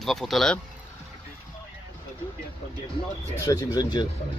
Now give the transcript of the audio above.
Dwa fotele. W trzecim rzędzie.